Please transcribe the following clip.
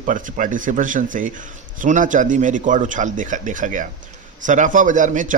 Participation से सोना चांदी में रिकॉर्ड उछाल देखा गया। सराफा बाजार में।